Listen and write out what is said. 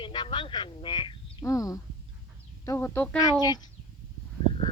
นำวังหันแหม อืม ตัวเก่า